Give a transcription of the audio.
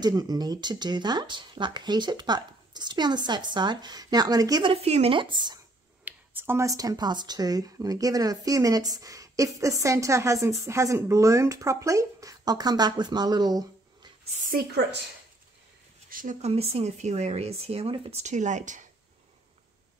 Didn't need to do that, like heat it, but just to be on the safe side. Now I'm going to give it a few minutes. It's almost 10 past 2. I'm going to give it a few minutes. If the center hasn't bloomed properly, I'll come back with my little secret. Actually, look, I'm missing a few areas here. I wonder if it's too late.